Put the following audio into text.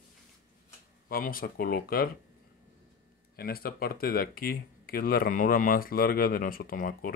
Vamos a colocar en esta parte de aquí, que es la ranura más larga de nuestro tomacorriente.